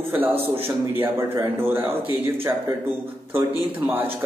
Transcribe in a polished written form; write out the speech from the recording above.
फिलहाल social media पर trend हो रहा है और KGF chapter 2 13 मार्च।